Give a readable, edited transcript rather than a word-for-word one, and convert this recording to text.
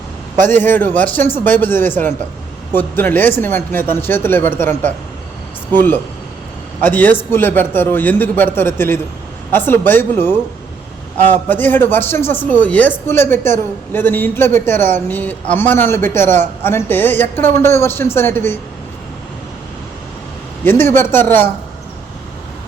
17 versions Bible చదివేశాడంట. పొద్దున లేచిన వెంటనే తన చేతుల్లో పెడతారంట స్కూల్లో. అది ఏ స్కూల్లో పెడతారో, ఎందుకు పెడతారో తెలీదు. అసలు బైబిలు 17 వర్షన్స్ అసలు ఏ స్కూల్లో పెట్టారు, లేదా నీ ఇంట్లో పెట్టారా, నీ అమ్మా నాన్నలు పెట్టారా అని అంటే ఎక్కడ ఉండవు వర్షన్స్ అనేటివి. ఎందుకు పెడతారా?